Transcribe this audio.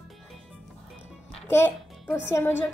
Che possiamo giocare.